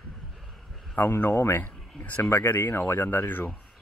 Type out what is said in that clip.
Ha un nome, sembra carino, voglio andare giù.